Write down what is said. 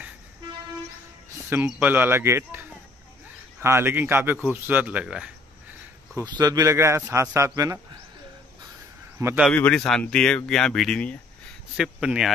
Simple वाला gate, हाँ, लेकिन काफ़ी खूबसूरत लग रहा है, खूबसूरत भी लग रहा है साथ साथ में ना, मतलब अभी बड़ी शांति है क्योंकि यहाँ भीड़ ही नहीं है, सिर्फ।